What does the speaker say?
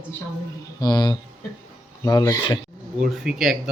সামনের দিকে। হুম, ভালো লাগছে। বরফিকে একদম।